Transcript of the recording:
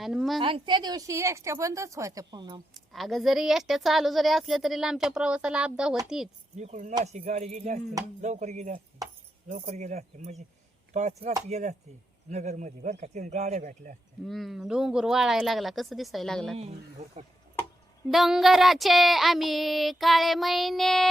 आणि मग आणि त्या दिवशी एक्स्ट्रा बंदच होत्या पूनम. अगं, जरी एसट्या चालू जरी असल्या तरी लांबच्या प्रवासाला आपदा होतीच. इकडून नाशिक गाडी गेली असती ना, लवकर गेली असती, लवकर गेली असती, म्हणजे 5लाच गेले असते नगरमध्ये बरं का, तिथून गाड्या भेटल्या असत्या. डोंगर वाळायला लागला, कसं दिसायला लागला. बरं का. डोंगराचे आम्ही काळे महिने.